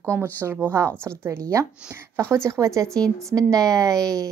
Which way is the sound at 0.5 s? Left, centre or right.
Right.